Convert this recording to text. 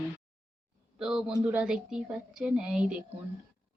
তো বন্ধুরা দেখতেই পাচ্ছেন, এই দেখুন।